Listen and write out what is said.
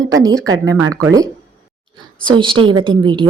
ಸ್ವಲ್ಪ ನೀರು ಕಡಿಮೆ ಮಾಡ್ಕೊಳ್ಳಿ. ಸೊ ಇಷ್ಟೇ ಇವತ್ತಿನ ವಿಡಿಯೋ.